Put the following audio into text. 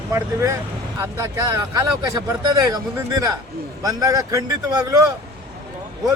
ಮಾಡ್ತೀವಿ ಅಂತ ಕಾಲಾವಕಾಶ ಬರ್ತದೆ. ಈಗ ಮುಂದಿನ ದಿನ ಬಂದಾಗ ಖಂಡಿತವಾಗ್ಲೂ.